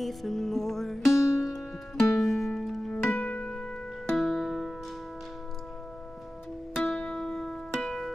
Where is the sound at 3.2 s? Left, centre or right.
Left.